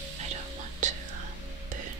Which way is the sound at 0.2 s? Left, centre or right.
Right.